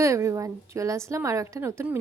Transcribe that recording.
Everyone, চলে আসলাম আরও একটা নতুন।